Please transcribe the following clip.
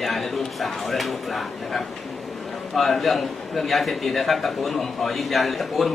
ยาและลูกสาวและลูกหลานนะครับ ก็เรื่องยาเสพติดนะครับตระกูลผมขอยืนยันตระกูล